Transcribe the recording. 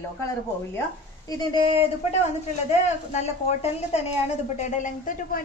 Colour പോവില്ല. ഇതിന്റെ ദുപ്പട്ട വന്നിട്ടുള്ളത് നല്ല കോട്ടണിൽ തന്നെയാണ്. ദുപ്പട്ടയുടെ ലെങ്ത് 2.